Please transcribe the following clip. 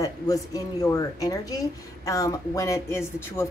That was in your energy when it is the Two of